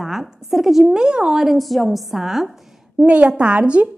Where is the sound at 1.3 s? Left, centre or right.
Centre.